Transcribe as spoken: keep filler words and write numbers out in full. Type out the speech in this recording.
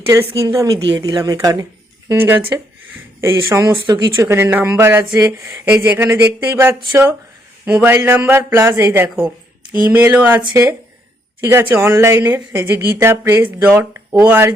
Details কিন্তু আমি দিয়ে দিলাম এখানে, ঠিক আছে? এই যে সমস্ত কিছু এখানে নাম্বার আছে, এই যে এখানে দেখতেই পাচ্ছ mobile number, plus এই দেখো ইমেলও আছে, ঠিক আছে, অনলাইনের, এই যে গীতা প্রেস ডট ও আর।